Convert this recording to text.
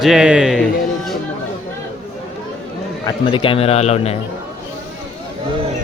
जय. आतमध्ये camera allowed नाही.